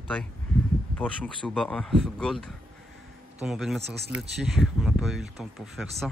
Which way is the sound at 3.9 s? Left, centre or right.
Right.